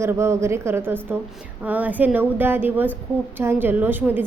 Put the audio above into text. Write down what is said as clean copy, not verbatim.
गरबा वगैरे करत असतो. असे 9-10 दिवस खूप छान जल्लोषमध्ये.